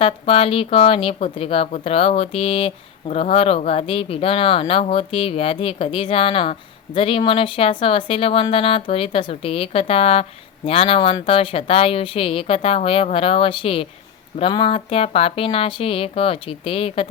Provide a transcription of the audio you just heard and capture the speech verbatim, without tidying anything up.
तात्कालिक निपुत्रिका पुत्र होती. ग्रहरोगादी पीडन न होती व्याधी कधी जाण. जरी मनुष्यास असेल बंधन त्वरित सुटे एकता. ज्ञानवंत शतायुषे एकता होय भरवशे. ब्रह्महत्या पापे नाशे एक चित्ते एकता.